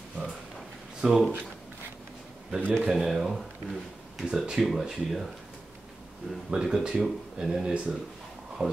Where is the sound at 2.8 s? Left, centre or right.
Centre.